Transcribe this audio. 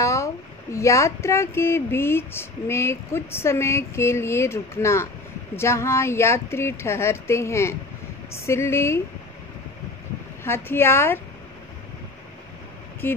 यात्रा के बीच में कुछ समय के लिए रुकना, जहां यात्री ठहरते हैं। सिल्ली, हथियार की।